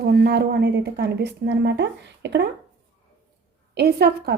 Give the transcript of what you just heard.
ఉన్నారు అనేది అయితే కనిపిస్తుంది అనమాట. ఇక్కడ ఏస్ ఆఫ్.